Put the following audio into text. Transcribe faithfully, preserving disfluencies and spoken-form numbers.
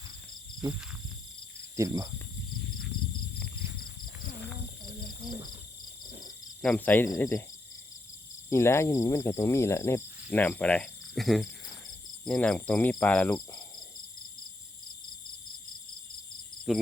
หึ ติดบ่ น้ำใสเด้เด้ นี่แหละอยังนี้มันก็ต้องมีแหละในน้ำปลาได ในน้ำก็ต้องมีปลาละลูก